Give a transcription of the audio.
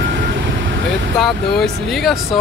Eita doido, se liga só.